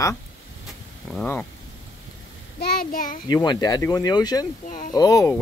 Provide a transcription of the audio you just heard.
Huh? Wow. Dada. You want Dad to go in the ocean? Yeah. Oh.